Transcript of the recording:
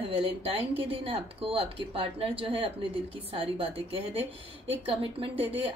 Valentine के दिन आपको आपके पार्टनर जो है अपने दिल की सारी बातें कह दे, एक कमिटमेंट दे दे।